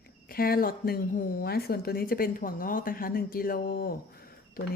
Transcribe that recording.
แครอท1หัว ส่วนตัวนี้จะเป็นถั่วงอกนะคะ1กิโล ตัวนี้